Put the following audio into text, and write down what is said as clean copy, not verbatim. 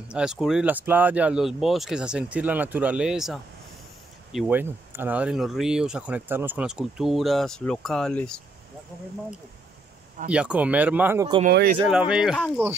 A descubrir las playas, los bosques, a sentir la naturaleza y bueno, a nadar en los ríos, a conectarnos con las culturas locales. Y a comer mango. Y a comer mango, como dice el amigo.